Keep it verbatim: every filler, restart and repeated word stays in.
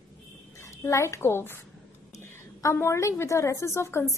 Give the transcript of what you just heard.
Light cove. A molding with a recess of